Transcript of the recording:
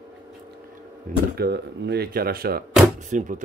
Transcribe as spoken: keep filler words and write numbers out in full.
Pentru că nu e chiar așa simplu.